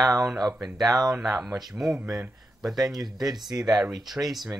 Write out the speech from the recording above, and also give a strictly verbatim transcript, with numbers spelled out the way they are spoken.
Down, up and down, not much movement. But then you did see that retracement.